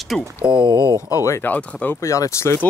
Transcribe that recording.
Toe. Oh, hey, de auto gaat open. Jan heeft de sleutel.